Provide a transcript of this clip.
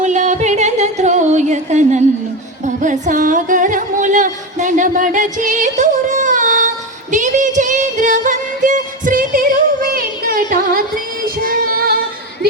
బెడల త్రోయక నన్ను భవసాగరముల నడబడ చేతురా. దివిజేంద్ర వంద్య శ్రీ తిరువేంకటాద్రీశ.